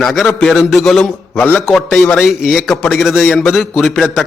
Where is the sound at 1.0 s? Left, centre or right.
Left.